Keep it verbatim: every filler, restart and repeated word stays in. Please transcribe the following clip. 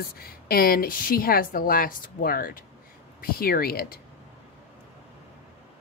And she has the last word. Period.